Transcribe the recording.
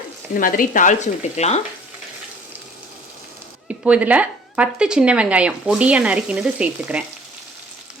இந்த மாதிரி தாளித்து விட்டுக்கலாம். இப்போ இதில் 10 சின்ன வெங்காயம் பொடியாக நறுக்கினது சேர்த்துக்கிறேன்.